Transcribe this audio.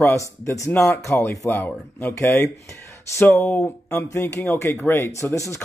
Crust that's not cauliflower, okay? So I'm thinking, okay, great. So this is